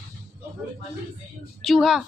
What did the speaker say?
चूहा।